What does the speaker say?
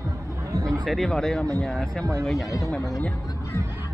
Mình sẽ đi vào đây mà mình xem mọi người nhảy trong này mọi người nhé.